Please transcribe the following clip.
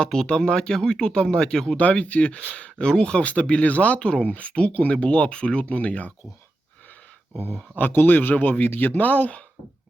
Тут в натягу і тут в натягу. Навіть рухав стабілізатором, стуку не було абсолютно ніякого. О, а коли вже від'єднав,